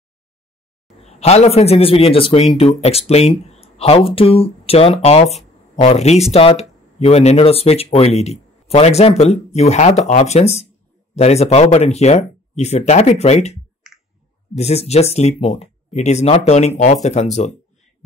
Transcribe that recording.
Hello friends, in this video I'm just going to explain how to turn off or restart your Nintendo Switch OLED. For example, you have the options. There is a power button here. If you tap it right, this is just sleep mode. It is not turning off the console.